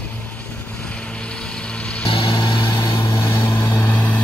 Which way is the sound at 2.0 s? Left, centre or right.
Left.